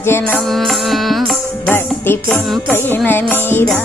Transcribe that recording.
భక్తి పెంపైన.